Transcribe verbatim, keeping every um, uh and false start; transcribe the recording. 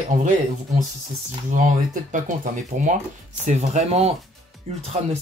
En vrai, on, je vous en rendez peut-être pas compte, hein, mais pour moi, c'est vraiment ultra nostalgique.